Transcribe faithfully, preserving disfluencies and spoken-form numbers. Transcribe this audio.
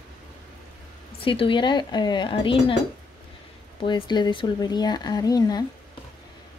Si tuviera eh, harina, pues le disolvería harina.